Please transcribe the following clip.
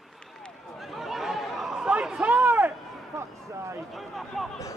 Stay tight! Fuck's sake.